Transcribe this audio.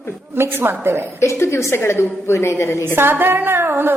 Mix ಮಾಡ್ತೇವೆ. ಎಷ್ಟು ದಿವಸಗಳದ್ದು ಉಪ್ಪುನ ಇದರಲ್ಲಿ ಇಡಬೇಕು? ಸಾಧಾರಣ ಒಂದು.